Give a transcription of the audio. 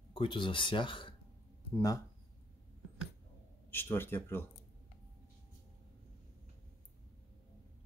Които засях на 4 април.